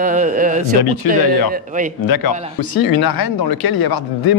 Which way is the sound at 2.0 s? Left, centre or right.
Left.